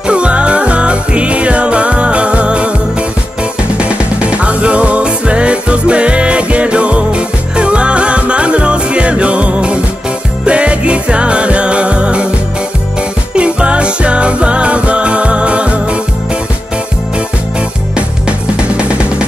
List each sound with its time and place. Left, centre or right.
0.0 s music: right
3.7 s music: right
13.3 s music: right
18.8 s music: right